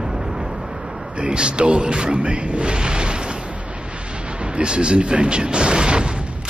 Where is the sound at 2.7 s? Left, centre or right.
Right.